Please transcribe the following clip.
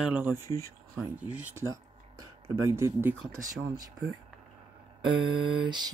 Le refuge, enfin il est juste là, le bac de décantation un petit peu. Si.